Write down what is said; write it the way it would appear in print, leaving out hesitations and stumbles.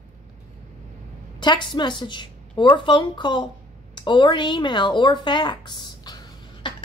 Text message or phone call or an email or fax.